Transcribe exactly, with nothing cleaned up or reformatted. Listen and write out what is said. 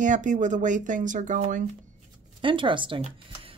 Happy with the way things are going. Interesting.